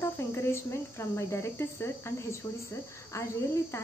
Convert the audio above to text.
Of encouragement from my director sir and HOD sir. I really thank.